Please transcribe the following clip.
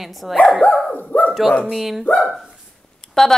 So like your dopamine. Bubba,